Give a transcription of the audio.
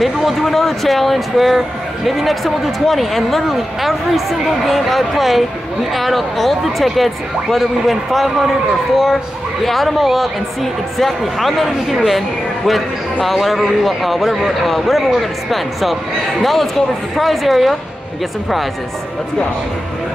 Maybe we'll do another challenge where maybe next time we'll do 20, and literally every single game I play, we add up all the tickets, whether we win 500 or 4, we add them all up and see exactly how many we can win with whatever we're going to spend. So now let's go over to the prize area and get some prizes. Let's go.